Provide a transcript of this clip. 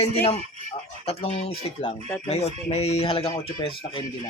Candy na, tatlong stick lang. Tatlong stick. May halagang 8 pesos na candy na.